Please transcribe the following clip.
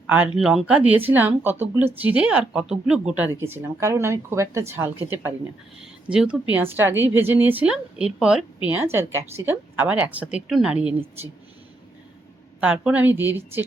আর লঙ্কা দিয়েছিলাম কতকগুলো চিড়ে আর কতকগুলো গোটা রেখেছিলাম, কারণ আমি খুব একটা ঝাল খেতে পারি না। যেহেতু পেঁয়াজটা আগেই ভেজে নিয়েছিলাম, এরপর পেঁয়াজ আর ক্যাপসিকাম আবার একসাথে একটু নাড়িয়ে নিচ্ছি। তারপর আমি দিয়ে দিচ্ছি।